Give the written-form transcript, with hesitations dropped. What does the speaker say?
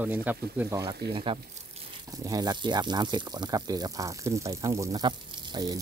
ตัวนี้นะครับเพื่อนๆของลักกี้นะครับ เดี๋ยวให้ลักกี้อาบน้ำเสร็จก่อนนะครับเดี๋ยวจะพาขึ้นไปข้างบนนะครับ ไป